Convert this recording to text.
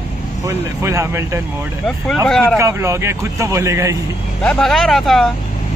Full Hamilton mode. मैं full भगा रहा का व्लॉग है, खुद तो बोलेगा ही। मैं भगा रहा था।